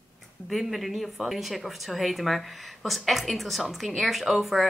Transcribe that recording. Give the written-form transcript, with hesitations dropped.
Bind me er niet op vast. Ik weet niet zeker of het zo heette, maar het was echt interessant. Het ging eerst over